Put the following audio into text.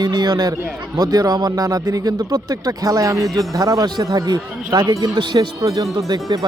ইউনিয়নের মতিউর রহমান নানা, তিনি কিন্তু প্রত্যেকটা খেলায় আমি যদি ধারাভাষ্যে থাকি তাকে কিন্তু শেষ পর্যন্ত দেখতে পাই।